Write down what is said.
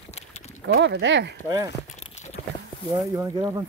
Go over there. Diane, you want to get up on